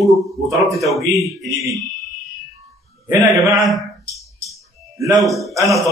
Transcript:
وطلبت توجيه اليمين. هنا يا جماعة لو أنا.